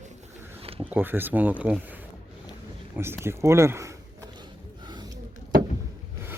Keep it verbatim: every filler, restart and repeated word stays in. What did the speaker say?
У кофе з молоком. Ось такий колір.